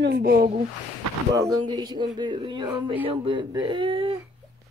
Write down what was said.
Ng bagong gising ang baby niya. Amin ang baby.